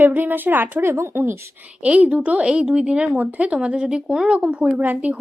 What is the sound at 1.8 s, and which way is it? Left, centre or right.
Speech, right.